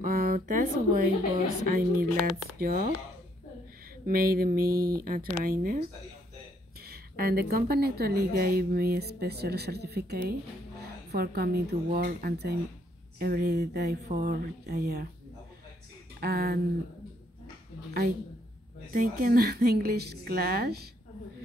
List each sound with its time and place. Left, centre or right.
0.0 s a sound: right
1.7 s a woman's voice: right
4.0 s a woman's voice: right
6.8 s a woman's voice: right
16.2 s a woman's voice: right
18.9 s a woman's voice: right